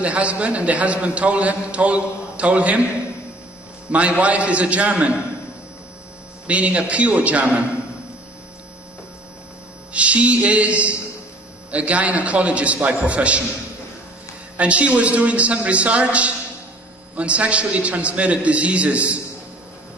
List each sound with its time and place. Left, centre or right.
0.0 s a man's voice: right
3.9 s a man's voice: right
6.4 s a man's voice: right
9.9 s a man's voice: right
14.6 s a man's voice: right